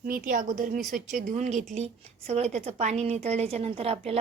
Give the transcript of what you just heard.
मेथी अगोदर मी स्वच्छ धुवून घेतली. सगळं त्याचं पाणी नितळल्याच्या नंतर आपल्याला.